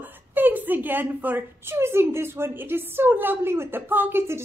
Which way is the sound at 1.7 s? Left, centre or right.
Right.